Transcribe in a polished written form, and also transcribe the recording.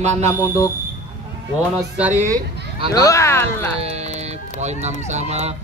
5-6 untuk Wonosari. Angkat poin 6 sama.